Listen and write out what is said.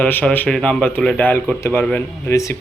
সরাসরি নাম্বার তুলে ডায়াল করতে পারবেন, রিসিভ।